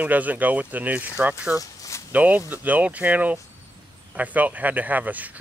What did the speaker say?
Doesn't go with the new structure. The old channel, I felt had to have a